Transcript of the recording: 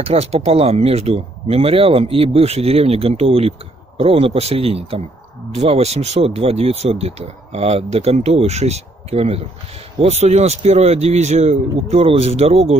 Как раз пополам между мемориалом и бывшей деревней Гонтова-Липка. Ровно посередине, там 2800, 2900 где-то, а до Гонтовой 6 километров. Вот 191-я дивизия уперлась в дорогу.